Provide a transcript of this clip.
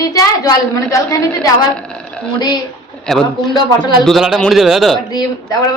জল মানে জল খেয়ে নিচ্ছে, আবার মুড়ি, এবার আবার কুমড়ো পটল আলু দুতলাটা মুড়ি দেবে, তাই তো? আবার ডিম, তারপর।